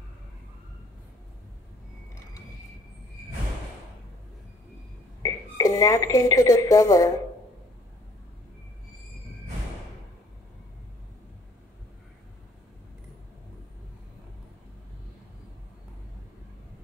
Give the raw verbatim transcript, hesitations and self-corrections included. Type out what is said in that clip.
Connecting to the server.